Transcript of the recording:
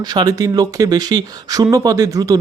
3.5 লক্ষের বেশি শূন্য পদে দ্রুত।